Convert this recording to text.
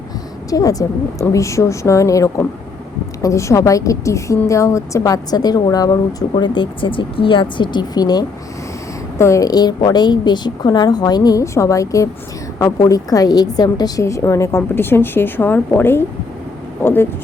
ঠিক আছে, বিশ্ব উষ্ণায়ন এরকম। যে সবাইকে টিফিন দেওয়া হচ্ছে বাচ্চাদের, ওরা আবার উঁচু করে দেখছে যে কি আছে টিফিনে। তো এরপরেই বেশিক্ষণ আর হয়নি, সবাইকে পরীক্ষায় এক্সামটা শেষ, মানে কম্পিটিশান শেষ হওয়ার পরেই ওদের।